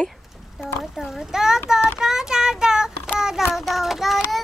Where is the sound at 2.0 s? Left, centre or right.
Centre.